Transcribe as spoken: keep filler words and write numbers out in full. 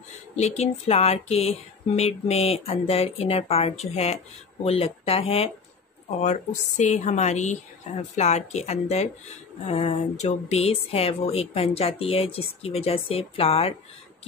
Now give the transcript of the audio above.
लेकिन फ्लावर के मिड में अंदर इनर पार्ट जो है वो लगता है और उससे हमारी फ्लावर के अंदर जो बेस है वो एक बन जाती है, जिसकी वजह से फ्लावर।